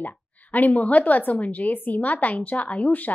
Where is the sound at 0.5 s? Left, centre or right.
Left.